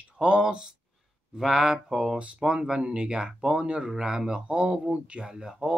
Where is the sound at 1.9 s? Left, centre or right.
Centre; by 5.3 s right.